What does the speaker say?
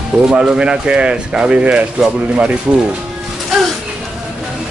Oh, Malumina guys, KW guys, 25.000.